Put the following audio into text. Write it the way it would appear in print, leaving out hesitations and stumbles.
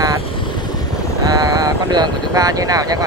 Con đường của chúng ta như nào nha các bạn.